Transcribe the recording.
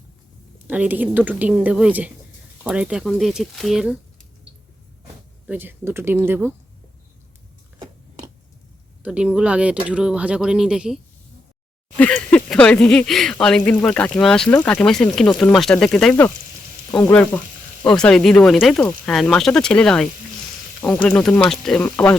আর এদিকে দুটো ডিম দেবো। এই যে কড়াইতে এখন দিয়েছি তেল, ওই যে দুটো ডিম দেবো। তো ডিমগুলো আগে একটু ঝুড়ো ভাজা করে নিই দেখি। তো এদিকে অনেকদিন পর কাকিমা আসলো। কাকিমা এসে কি নতুন মাস্টার দেখতে, তাই তো? অঙ্কুরের পর, ও সরি দিদিমণি, তাই তো? হ্যাঁ, মাস্টার তো ছেলেরা হয়। অঙ্কুরের নতুন মাস্টার আবার।